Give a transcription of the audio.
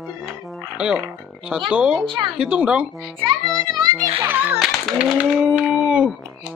Ayo, satu, hitung dong. 1, 2, 3.